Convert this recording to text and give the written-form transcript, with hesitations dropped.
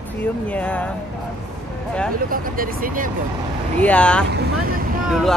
Perfume-nya. Ya. Dulu kau kerja di sini ya, Bo? Iya. Dulu.